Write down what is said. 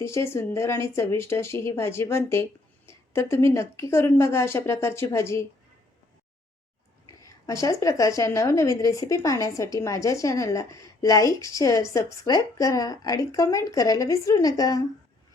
अतिशय सुंदर आणि चविष्ट अशी ही भाजी बनते. तर तुम्ही नक्की करून बघा अशा प्रकारची भाजी. अशाच प्रकारच्या नवनवीन रेसिपी पाहण्यासाठी माझ्या चॅनलला like, share, subscribe करा आणि कमेंट करायला विसरू नका.